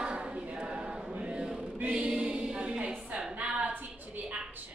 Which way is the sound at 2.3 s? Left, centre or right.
Right.